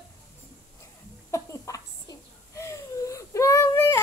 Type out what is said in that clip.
Grabe.